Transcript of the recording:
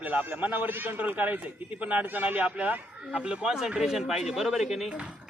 आपल्याला आपल्या मनावरती कंट्रोल करायचंय. किती पण अडचण आली, आपल्याला आपलं कॉन्सन्ट्रेशन पाहिजे, बरोबर आहे की नाही?